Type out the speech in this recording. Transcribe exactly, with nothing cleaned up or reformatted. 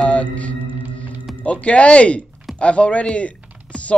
Okay, I've already.